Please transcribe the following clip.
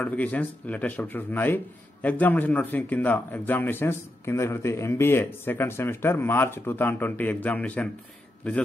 Notifications, latest updates ఉన్నాయి. Examination notification కింద, examinations కింద MBA second semester March 2020 examination results.